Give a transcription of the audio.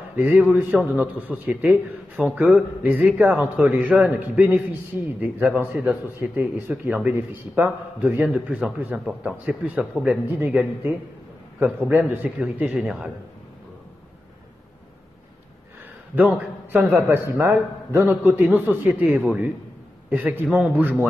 Les évolutions de notre société font que les écarts entre les jeunes qui bénéficient des avancées de la société et ceux qui n'en bénéficient pas deviennent de plus en plus importants. C'est plus un problème d'inégalité qu'un problème de sécurité générale. Donc, ça ne va pas si mal. D'un autre côté, nos sociétés évoluent. Effectivement, on bouge moins.